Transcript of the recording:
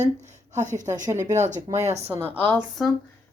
Hafiften şöyle birazcık mayasını alsın.